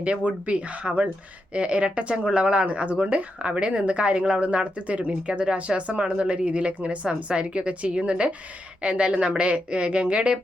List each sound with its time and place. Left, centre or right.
0.0 s a woman's voice: right